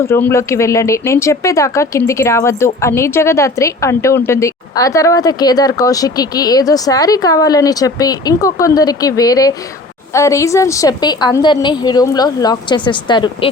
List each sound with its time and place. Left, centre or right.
0.1 s speech: centre